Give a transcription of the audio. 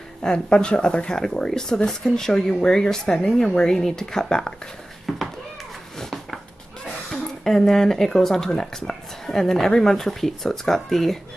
and a bunch of other categories. So this can show you where you're spending and where you need to cut back. And then it goes on to the next month. And then every month repeats. So it's got the